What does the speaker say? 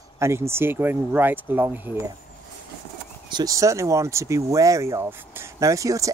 And you can see it growing right along here. So it's certainly one to be wary of. Now, if you were to